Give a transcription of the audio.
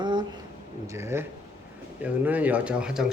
이제 여기는 여자 화장실.